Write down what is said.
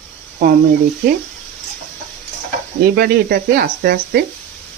কমে রেখে এবারে এটাকে আস্তে আস্তে।